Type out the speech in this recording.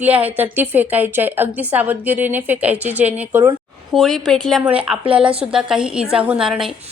आहे तर ती फेकायची आहे. अगदी सावधगिरीने फेकायची, जेणेकरून होळी पेटल्यामुळे आपल्याला सुद्धा काही इजा होणार नाही.